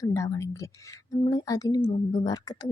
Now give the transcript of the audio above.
ഉണ്ടാവണമെങ്കിൽ നമ്മൾ അതിന് മുമ്പ് ബർക്കത്ത്.